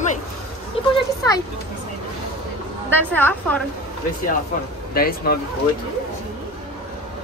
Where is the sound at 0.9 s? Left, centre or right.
Centre.